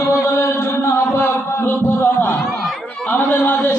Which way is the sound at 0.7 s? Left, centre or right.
Left.